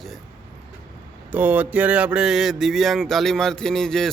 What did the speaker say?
તો અત્યારે આપણે એ દિવ્યાંગ તાલીમાર્થીની જે